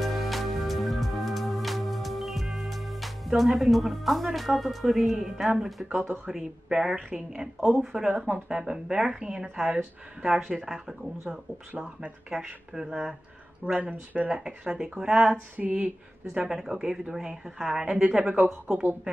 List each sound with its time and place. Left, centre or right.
0.0 s music: centre
3.4 s a woman's voice: centre
10.6 s speech: centre
11.8 s a woman's voice: centre
13.7 s speech: right
15.5 s speech: right
16.4 s a woman's voice: centre; by 18.5 s right